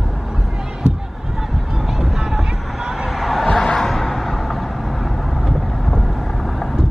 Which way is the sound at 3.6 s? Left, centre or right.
Left.